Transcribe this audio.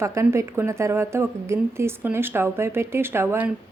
పక్కన పెట్టుకున్న తర్వాత ఒక గిన్నె తీసుకుని స్టవ్ పై పెట్టి స్టవ్ ఆన్.